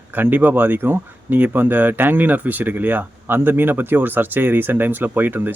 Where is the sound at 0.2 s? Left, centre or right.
Right.